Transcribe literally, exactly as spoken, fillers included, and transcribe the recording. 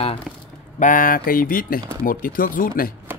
Ba cây vít này, một cái thước rút này.